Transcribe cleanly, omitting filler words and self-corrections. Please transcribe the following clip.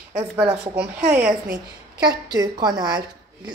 Ezt bele fogom helyezni, 2 kanál.